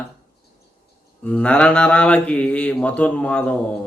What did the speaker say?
నరనరాలకి మతోన్మాదం.